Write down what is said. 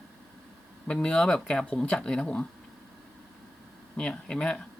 เป็นเนื้อแบบแกะผงจัดเลยนะผม เนี่ยเห็นไหมฮะ